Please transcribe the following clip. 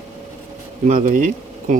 ဒီမှာဆိုရင်ခွန်